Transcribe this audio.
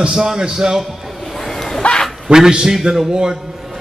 The song itself, we received an award.